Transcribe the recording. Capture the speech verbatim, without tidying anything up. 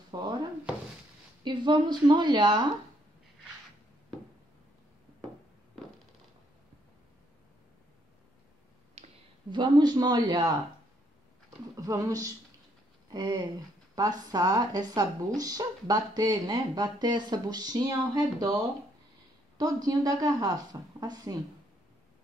Fora. E vamos molhar. Vamos molhar, vamos, é, passar essa bucha, bater, né? Bater essa buchinha ao redor todinho da garrafa, assim.